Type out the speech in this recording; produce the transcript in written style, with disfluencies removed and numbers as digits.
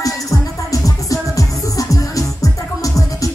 Cuando está de viaje solo viaja en sus aviones. Muestra cómo puede.